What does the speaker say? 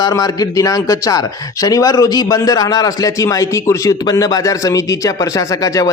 Market दिनांक 4 शनिवार रोजी बंद राहणार असल्याची माहिती कृषी उत्पन्न बाजार समितीच्या प्रशासकाच्या.